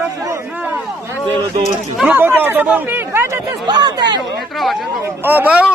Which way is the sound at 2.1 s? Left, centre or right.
Right.